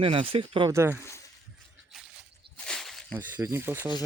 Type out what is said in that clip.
Не на всіх, правда. Ось сьогодні посаджено.